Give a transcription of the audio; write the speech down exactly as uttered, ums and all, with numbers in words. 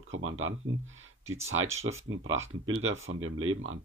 Kommandanten, die Zeitschriften brachten Bilder von dem Leben an.